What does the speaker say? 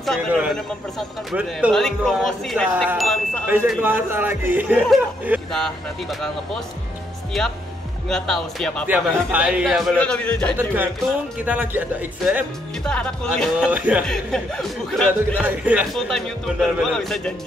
Benar-benar mempersatukan budaya. Betul, Balik promosi #nuansa. #nuansa lagi. Kita nanti bakal ngepost setiap, nggak tahu setiap apa. Setiap apa, iya benar. Kita nggak bisa janji. Tergantung kita lagi ada exam. Kita anak kuliah. Aduh, ya. Bukan kita lagi full time YouTuber, gua nggak bisa janji.